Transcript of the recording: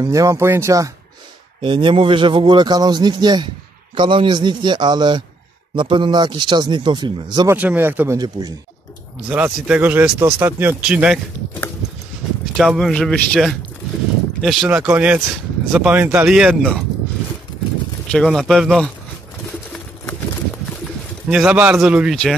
Nie mam pojęcia, nie mówię, że w ogóle kanał zniknie. Kanał nie zniknie, ale na pewno na jakiś czas znikną filmy. Zobaczymy, jak to będzie później. Z racji tego, że jest to ostatni odcinek, chciałbym, żebyście jeszcze na koniec zapamiętali jedno, czego na pewno nie za bardzo lubicie.